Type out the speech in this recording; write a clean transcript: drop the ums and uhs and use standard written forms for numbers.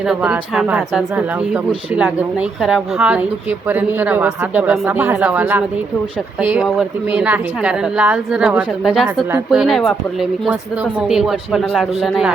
तरी छान राहतात, कुठलीही बुरशी लागत नाही, खराब होत हात नाही. तुम्ही दुखेपर्यंत रवा हा व्यवस्थित थोडासा डब्यामध्ये ह्याला भाजावा लागतो. फ्रीजमध्ये ठेवू शकता हे किंवा वरती ठेवले तरी मेन आहे, कारण छान राहतात. बघू लाल जर रवा तुम्ही शकता, जास्त भाजला तूपही नाही तरच वापरले मी, कसलंच असं मस्त मऊ अशी तेलकटपणा लाडूला नाही.